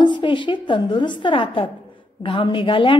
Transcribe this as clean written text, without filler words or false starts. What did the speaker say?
मांसपेशी तंदुरुस्त राहतात. घाम निघाल्याने.